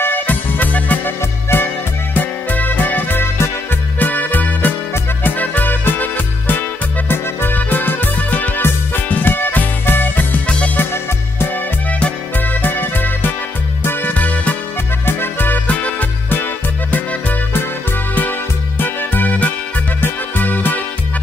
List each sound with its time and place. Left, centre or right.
0.0 s music: left
18.8 s music: left